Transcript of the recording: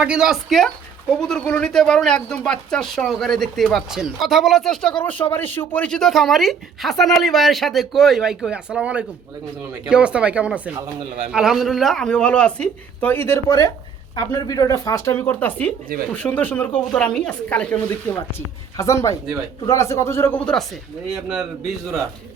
কিন্তু আজকে কবুতরগুলো নিতে পারবেন একদম বাচ্চার সহকারে দেখতেই পাচ্ছেন। কথা বলার চেষ্টা করবো সবারই সুপরিচিত খামারি হাসান আলী ভাইয়ের সাথে। কই ভাই কই, আসসালামু আলাইকুম। ওয়ালাইকুম আসসালাম ভাই। কি অবস্থা ভাই, কেমন আছেন? আলহামদুলিল্লাহ ভাই। আলহামদুলিল্লাহ আমিও ভালো আছি। তো ঈদের পরে আপনার ভিডিওটা ফার্স্ট আমি করতেছি। জি ভাই। খুব সুন্দর সুন্দর কবুতর আমি আজকে কালেকশন দেখতে পাচ্ছি। হাসান ভাই, জি ভাই। টোটাল আছে কত জোড়া কবুতর আছে? এই আপনার 20 জোড়া।